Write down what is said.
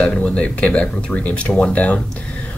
When they came back from 3 games to 1 down.